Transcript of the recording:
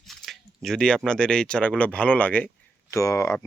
যদি আপনাদের এই চারাগুলো ভালো লাগে তো।